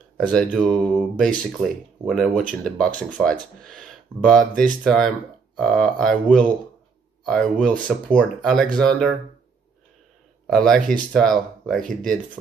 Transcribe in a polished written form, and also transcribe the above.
As I do basically when I watch in the boxing fights. But this time I will support Aleksandre. I like his style, like he did.